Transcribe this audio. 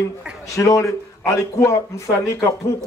Shilole alikuwa msanii kapuku.